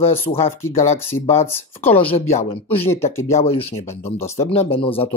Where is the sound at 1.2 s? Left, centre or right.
Left.